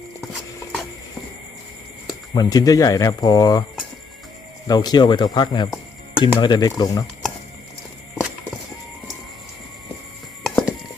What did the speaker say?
เหมือนชิ้นจะใหญ่นะครับ พอ เราเคี่ยวไปสักพักนะครับชิ้นมันก็จะเล็กลงเนาะ